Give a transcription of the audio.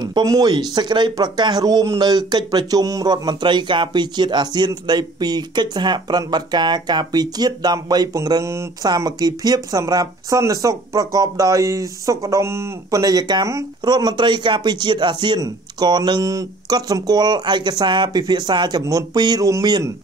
6សេចក្តីប្រកាសរួមនៅកិច្ចប្រជុំរដ្ឋមន្ត្រីការពារជាតិអាស៊ានស្តីពីកិច្ចសហប្រតិបត្តិការការពារជាតិដើម្បីពង្រឹងសាមគ្គីភាពសម្រាប់សន្តិសុខប្រកបដោយសុខដុមនីយកម្ម។ រដ្ឋមន្ត្រីការពារជាតិអាស៊ានក៏នឹងកត់សម្គាល់ឯកសារពិភាក្សាចំនួន2រួមមាន។